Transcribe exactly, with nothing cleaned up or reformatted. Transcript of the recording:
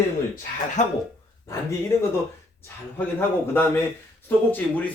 잘 하고 난 뒤에 이런 것도 잘 확인하고, 그 다음에 수도꼭지 물이.